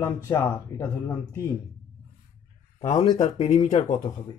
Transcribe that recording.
4, এটা ধরলাম 3, তাহলে তার পেরিমিটার কত হবে?